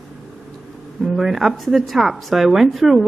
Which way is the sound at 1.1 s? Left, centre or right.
Centre.